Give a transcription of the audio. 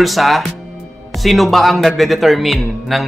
Bulsa, sino ba ang nagde-determine ng